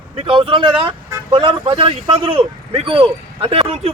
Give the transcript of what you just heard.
మీకు అవసరం లేదా? కొల్లాపూర్ ప్రజల ఇబ్బందులు మీకు అంటే నుంచి.